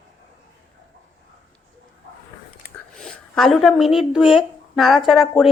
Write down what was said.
আলুটা মিনিট দুয়েক নাড়াচাড়া করে।